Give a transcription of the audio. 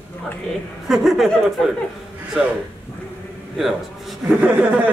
Okay. So, you know.